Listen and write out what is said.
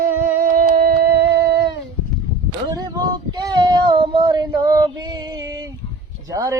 তোর বুকে আমার নবী যার।